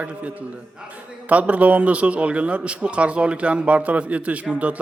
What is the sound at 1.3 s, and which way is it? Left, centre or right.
A man's voice, right.